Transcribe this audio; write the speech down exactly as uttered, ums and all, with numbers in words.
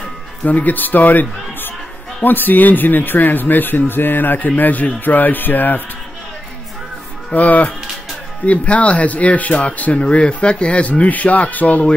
Gonna get started. Once the engine and transmission's in, I can measure the drive shaft. Uh, the Impala has air shocks in the rear. In fact, it has new shocks all the way.